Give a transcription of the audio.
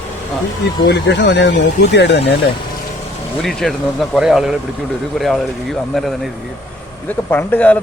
ഈ police station പറഞ്ഞാൽ നോക്കൂത്തിയായിട്ട് തന്നെ അല്ലേ? പോലീസ് സ്റ്റേഷൻ എന്ന് പറഞ്ഞാൽ കുറേ ആളുകളെ പിടിച്ചുകൊണ്ട് വരും, കുറേ ആളുകൾ ചെയ്യും, അന്നേരം തന്നെ ചെയ്യും. ഇതൊക്കെ പണ്ട് കാലത്ത്.